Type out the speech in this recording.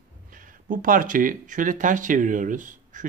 Bu parçayı şöyle ters çeviriyoruz. Şu